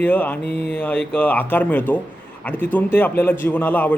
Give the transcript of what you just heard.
आणि एक आकार मिळतो आणि तिथून ते आपल्याला जीवनाला आवश्यक.